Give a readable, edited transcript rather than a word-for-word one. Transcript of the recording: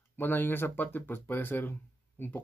Bueno, ahí en esa parte pues puede ser un poco.